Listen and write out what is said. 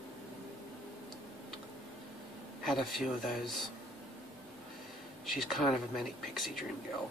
Had a few of those. She's kind of a manic pixie dream girl.